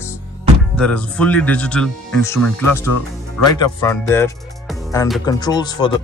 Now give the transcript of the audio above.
There is a fully digital instrument cluster right up front there, and the controls for the